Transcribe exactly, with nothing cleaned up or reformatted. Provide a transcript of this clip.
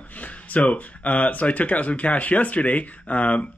So, uh, so I took out some cash yesterday. Um,